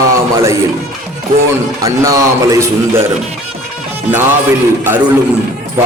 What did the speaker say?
அண்ணாமலையில் cone Annamalai Sundaram நாவில் அருளும்.